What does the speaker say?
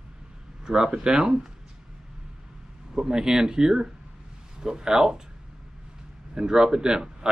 Drop it down, put my hand here, go out, and drop it down.